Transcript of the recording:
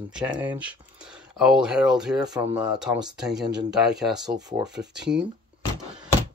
Change. Old Harold here from Thomas the Tank Engine Diecast sold for 15.